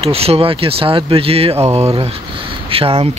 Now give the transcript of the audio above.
तो सुबह के 7 बजे और शाम।